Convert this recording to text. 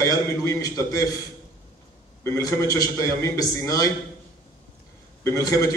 חייל מילואים משתתף במלחמת ששת הימים בסיני, במלחמת